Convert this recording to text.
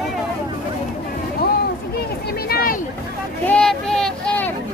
Oh, sige, SMNI. BBM.